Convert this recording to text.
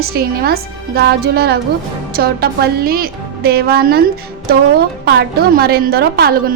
శ్రీనివాస్, గాజుల రఘు, చౌటపల్లి దేవానంద్ తో పాటు మరెందరో పాల్గొన్నారు.